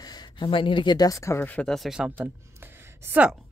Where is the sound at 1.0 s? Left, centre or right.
Left.